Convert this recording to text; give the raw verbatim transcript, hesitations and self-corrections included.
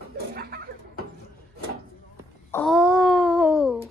Oh.